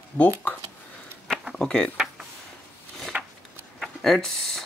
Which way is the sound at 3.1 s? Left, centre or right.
Centre.